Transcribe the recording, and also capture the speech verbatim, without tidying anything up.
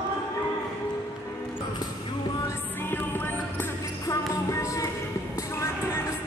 You only see 'em when the cookie crumble, real shit.